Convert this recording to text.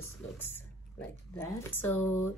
This looks like that. So